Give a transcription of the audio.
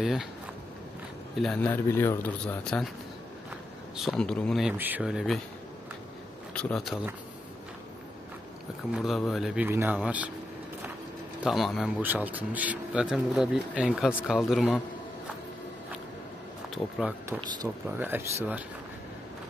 Bilenler biliyordur zaten. Son durumu neymiş, şöyle bir tur atalım. Bakın burada böyle bir bina var. Tamamen boşaltılmış. Zaten burada bir enkaz kaldırma, toprak, toz toprak hepsi var.